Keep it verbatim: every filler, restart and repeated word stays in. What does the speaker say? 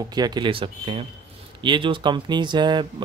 Nokia के ले सकते हैं। ये जो कंपनीज़ है।